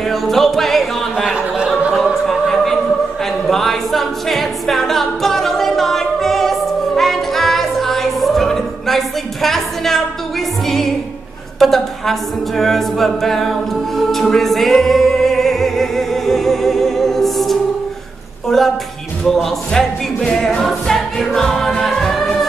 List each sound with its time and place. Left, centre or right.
0.1 s music: centre
3.4 s a capella: centre
11.6 s a capella: centre
13.9 s music: centre
18.5 s speech: centre
19.2 s music: centre